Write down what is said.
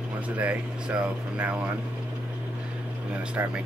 Once a day. So from now on, I'm going to start making.